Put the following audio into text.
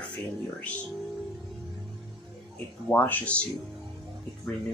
Failures. It washes you, it renews.